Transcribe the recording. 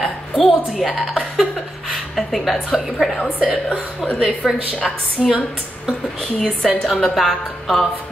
Gaultier. I think that's how you pronounce it with a French accent. He is sent on the back of